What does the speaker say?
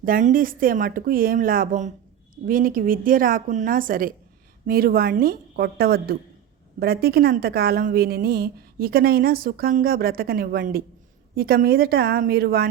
దండిస్తే మటుకు ఏం లాభం? వీనికి విద్య రాకున్నా సరే మీరు వాణ్ణి కొట్టవద్దు. బ్రతికినంతకాలం వీనిని ఇకనైనా సుఖంగా బ్రతకనివ్వండి. ఇక మీదట మీరు వాని.